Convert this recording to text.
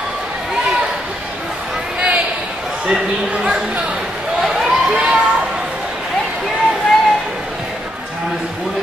Sydney Wilson. Thomas Wood.